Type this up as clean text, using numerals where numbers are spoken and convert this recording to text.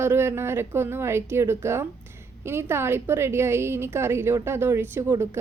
Colour വരണ വരൊക്കെ ഒന്ന് വഴറ്റിയെടുക്കാം. ഇനി താളിപ്പ് റെഡിയായി. ഇനി കറിയിലോട്ട് അത് ഒഴിച്ച് കൊടുക്കുക.